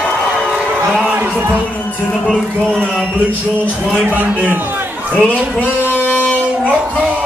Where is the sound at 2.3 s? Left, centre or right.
Centre.